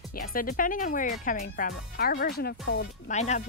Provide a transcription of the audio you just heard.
Yeah, so depending on where you're coming from, our version of cold might not